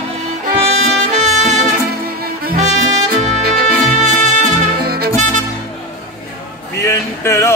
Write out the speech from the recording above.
Mi entera.